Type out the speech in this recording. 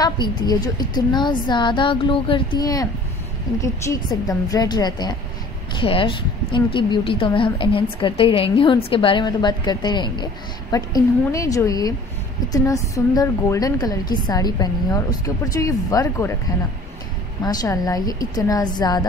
पीती है जो इतना ज़्यादा ग्लो करती हैं, इनके चीक्स एकदम रेड रहते हैं। खैर इनकी ब्यूटी तो हम एनहेंस करते ही रहेंगे, उसके बारे में तो बात करते रहेंगे, बट इन्होंने जो ये इतना सुंदर गोल्डन कलर की साड़ी पहनी है और उसके ऊपर जो ये वर्क हो रखा है ना, माशाअल्लाह ये इतना ज़्यादा।